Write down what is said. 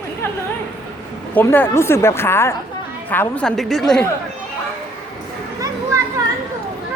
ผมเนี่ยรู้สึกแบบขาผมสั่นดึกๆเลย ไม่กลัวความสูง